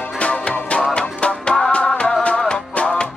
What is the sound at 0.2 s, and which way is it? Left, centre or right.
Music, left.